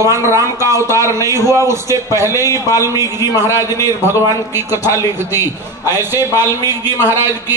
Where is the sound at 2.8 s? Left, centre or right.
Right.